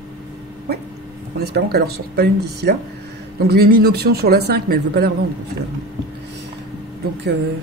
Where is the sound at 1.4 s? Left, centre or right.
Right.